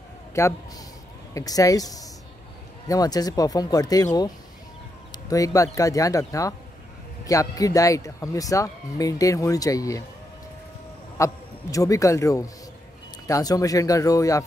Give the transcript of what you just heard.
कि आप एक्सरसाइज एकदम अच्छे से परफॉर्म करते ही हो तो एक बात का ध्यान रखना कि आपकी डाइट हमेशा मेंटेन होनी चाहिए। आप जो भी कर रहे हो, ट्रांसफॉर्मेशन कर रहे हो या।